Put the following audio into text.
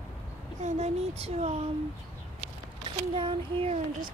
And I need to come down here and just